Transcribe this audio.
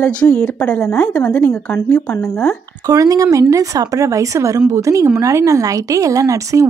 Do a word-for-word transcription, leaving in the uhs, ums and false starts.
அலர்ஜியும் ஏற்படலைன்னா இதை வந்து நீங்கள் கண்டினியூ பண்ணுங்கள். குழந்தைங்க மென்று சாப்பிட்ற வயசு வரும்போது நீங்கள் முன்னாடி நாள் நைட்டே எல்லா நட்ஸையும்